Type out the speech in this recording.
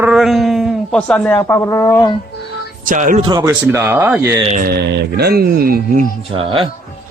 빠르릉 버스 안내양 빠르릉. 자, 일로 들어가 보겠습니다. 예, 여기는 자.